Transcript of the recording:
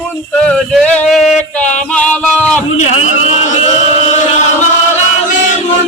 गुंतले कामाला.